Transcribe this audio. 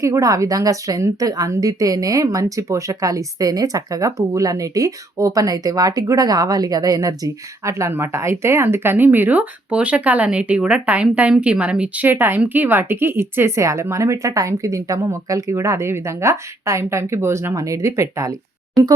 కూడా ఆ విధంగా స్ట్రెంత్ అందితేనే, మంచి పోషకాలు ఇస్తేనే చక్కగా పువ్వులనేటివి ఓపెన్ అయితాయి. వాటికి గూడా కావాలి గదా ఎనర్జీ. అట్లా అనమాట. అయితే అందుకని మీరు పోషకాలనేటివి గూడా టైం టైంకి మనం ఇచ్చే టైంకి వాటికి ఇచ్చేసేయాలి. మనం ఎట్లా టైంకి తింటామో మొక్కలకి గూడా అదే విధంగా టైం టైంకి భోజనం అనేది పెట్టాలి. ఇంకో